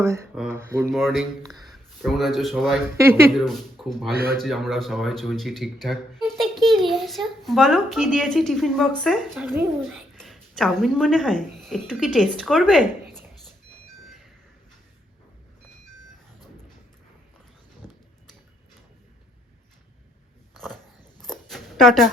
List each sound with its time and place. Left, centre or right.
0.0 s speech: centre
4.1 s speech: right
4.4 s speech: centre
17.8 s a sound: centre
20.5 s dog: centre
21.2 s a sound: centre